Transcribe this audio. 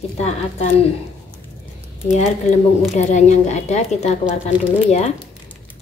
Kita akan biar gelembung udaranya nggak ada, kita keluarkan dulu ya.